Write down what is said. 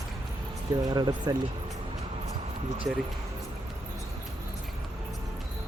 तेव्हा रडत चालली बिचारी.